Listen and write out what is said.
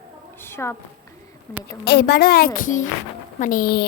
সব মানে এবারও একই, মানে।